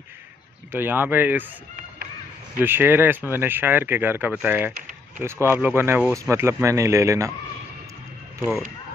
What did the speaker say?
तो यहाँ पे इस जो शेर है इसमें मैंने शायर के घर का बताया है, तो इसको आप लोगों ने वो उस मतलब में नहीं ले लेना। तो।